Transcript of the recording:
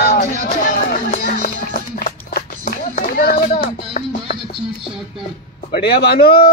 बढ़िया भानु।